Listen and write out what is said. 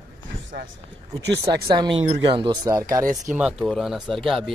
380 ming yurgan, do'stlar. Корейский motor, ana sizlarga.